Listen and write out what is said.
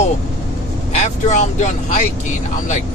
After I'm done hiking, I'm like,